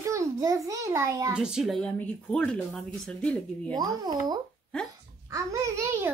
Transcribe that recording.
تو جرسی لایا۔ جرسی لائی ہے، میکی کولڈ لگنا، میکی سردی لگی ہوئی ہے نا۔ مامو۔ ہیں؟